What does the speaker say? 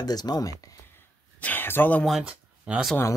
This moment. That's all I want. And I also want to.